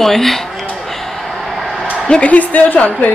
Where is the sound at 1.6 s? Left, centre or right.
Centre.